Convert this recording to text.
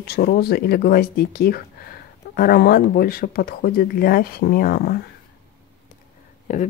Лучше розы или гвоздики. Их аромат больше подходит для фимиама.